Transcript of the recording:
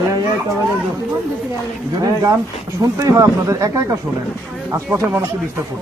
যদি গান শুনতেই হয় আপনাদের, একা একা শোনেন, আশপাশের মানুষকে ডিস্টার্ব।